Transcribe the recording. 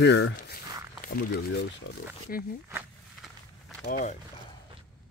Here, I'm gonna go to the other side real quick. Mm-hmm. All right.